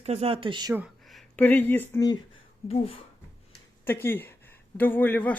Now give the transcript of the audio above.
Сказати, що переїзд мій був такий доволі важкий.